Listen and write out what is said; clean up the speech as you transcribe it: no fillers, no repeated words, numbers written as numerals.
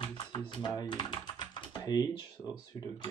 This is my page, so sudo.